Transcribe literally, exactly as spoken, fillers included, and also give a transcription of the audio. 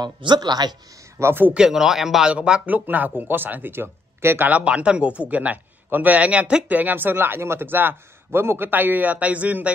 Rất là hay. Và phụ kiện của nó em bao cho các bác lúc nào cũng có sẵn trên thị trường, kể cả là bản thân của phụ kiện này. Còn về anh em thích thì anh em sơn lại, nhưng mà thực ra với một cái tay tay zin tay.